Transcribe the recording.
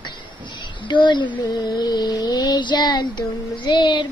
སྒྲོལ་མའི་ཞལ་གདོང་ཟེར།